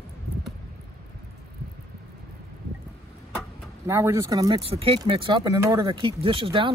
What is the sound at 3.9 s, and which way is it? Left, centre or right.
Speech, centre.